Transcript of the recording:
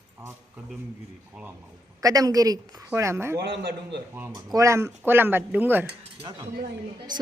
આ કદમગીરી ખોળામાં ઉપર. કદમગીરી ખોળામાં. કોળાંબા ડુંગર. કોળાંબા ડુંગર. ક્યાં ગામ?